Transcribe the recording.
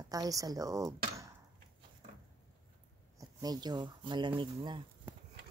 Tayo sa loob. At medyo malamig na.